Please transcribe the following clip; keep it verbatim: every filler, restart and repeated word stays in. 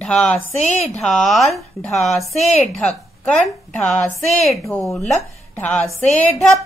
ढा से ढाल, ढा से ढक्कन, ढा से ढोलक, ढा से ढप।